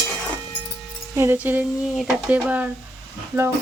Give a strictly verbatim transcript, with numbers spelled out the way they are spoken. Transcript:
নেড়ে চেড়ে নিয়ে এটাতে এবার লঙ্কা।